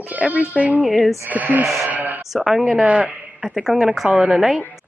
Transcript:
Everything is capiche. So I think I'm gonna call it a night.